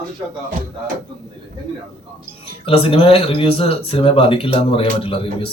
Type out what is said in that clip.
ഒരു ഡയറക്ടർ എന്ന നിലയിൽ എങ്ങനെയാണ് ഇത് കാണുന്നത്? അല്ല, സിനിമ റിവ്യൂസ് സിനിമയെ ബാധിക്കില്ല എന്ന് പറയാൻ പറ്റില്ല. റിവ്യൂസ്.